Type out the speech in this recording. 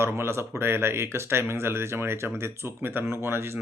Normal असा पुढे यायला एकच टायमिंग झालं, त्याच्यामुळे याच्यामध्ये चूक मित्रांनो कोणाचीच.